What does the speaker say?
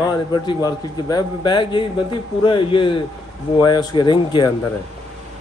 हाँ, liberty market के bag यही बनती पूरा, ये वो है उसके रिंग के अंदर है।